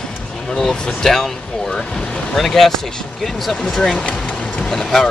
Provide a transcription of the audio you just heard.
In the middle of a downpour. We're in a gas station getting something to drink, and the power